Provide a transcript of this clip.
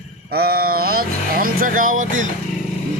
आज आमच्या गावातील.